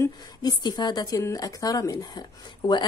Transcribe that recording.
لاستفادة أكثر منه.